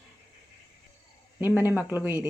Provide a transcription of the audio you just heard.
ನಿಮ್ಮನೆ ಮಕ್ಳಿಗೂ ಇದೇ.